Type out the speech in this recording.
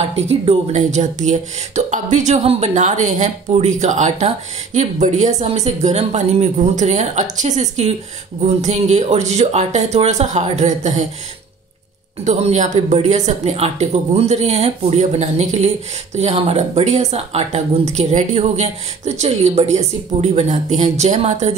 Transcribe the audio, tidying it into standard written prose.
आटे की डो बनाई जाती है। तो अभी जो हम बना रहे हैं पूड़ी का आटा, ये बढ़िया सा हम इसे गर्म पानी में गूंथ रहे हैं, अच्छे से इसकी गूंथेंगे। और ये जो आटा है थोड़ा सा हार्ड रहता है, तो हम यहाँ पे बढ़िया से अपने आटे को गूंद रहे हैं पूड़ियाँ बनाने के लिए। तो यहाँ हमारा बढ़िया सा आटा गूंद के रेडी हो गया। तो चलिए बढ़िया सी पूड़ी बनाते हैं। जय माता दी।